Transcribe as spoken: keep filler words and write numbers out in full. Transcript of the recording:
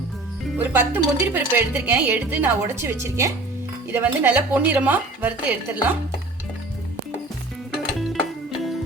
ஒரு பத்து முந்திரி பருப்பு எடுத்திருக்கேன். எடுத்து நான் உடச்சி வச்சுருக்கேன். இதை வந்து நல்லா பொன்னிறமாக வறுத்து எடுத்துடலாம்.